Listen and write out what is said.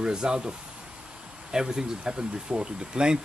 Result of everything that happened before to the plane.